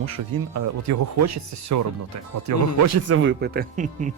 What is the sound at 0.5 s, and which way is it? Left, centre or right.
Speech, right.